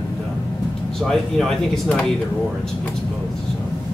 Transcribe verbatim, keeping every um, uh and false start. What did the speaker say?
um, so I, you know, I think it's not either or, it's, it's both, so.